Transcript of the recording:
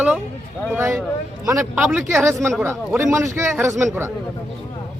কোথায় মানে পাবলিককে হ্যারাসমেন্ট করা, গরিব মানুষকে হ্যারাসমেন্ট করা।